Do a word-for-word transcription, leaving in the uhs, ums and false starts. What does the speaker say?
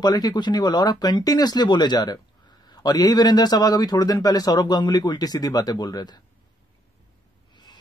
पलट के कुछ नहीं बोला और आप कंटिन्यूअसली बोले जा रहे हो। और यही वीरेंद्र सहवाग अभी थोड़े दिन पहले सौरभ गांगुली को उल्टी सीधी बातें बोल रहे थे।